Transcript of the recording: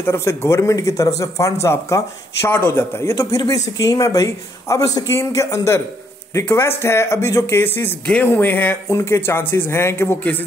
तरफ से, गवर्नमेंट की तरफ से फंड्स आपका शॉर्ट हो जाता है। ये तो फिर भी स्कीम है भाई। अब स्कीम के अंदर रिक्वेस्ट है, अभी जो केसेस गए हुए हैं उनके चांसेस हैं कि वो केसेस।